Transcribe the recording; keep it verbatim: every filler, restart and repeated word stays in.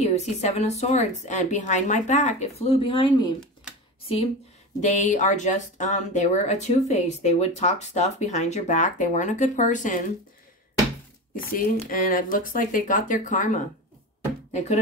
You see Seven of Swords and behind my back. It flew behind me. See, they are just, um, they were a two-face. They would talk stuff behind your back. They weren't a good person. You see, and it looks like they got their karma. They could have.